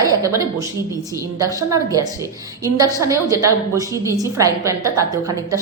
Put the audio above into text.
একেবারে বসিয়ে দিয়েছি ইন্ডাকশান আর গ্যাসে। ইন্ডাকশানেও যেটা বসিয়ে দিয়েছি ফ্রাইং প্যানটা, তাতেও খানিকটা।